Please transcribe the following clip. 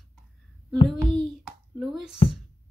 Louis.